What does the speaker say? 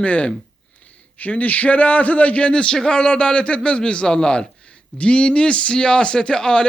Mi? Şimdi şeriatı da kendi çıkarlarına alet etmez mi insanlar? Dini siyasete alet.